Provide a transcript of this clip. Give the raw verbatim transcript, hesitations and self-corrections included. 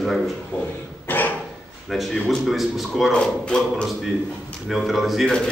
Zagrebačkog holdinga. Znači, uspjeli smo skoro u potpunosti neutralizirati.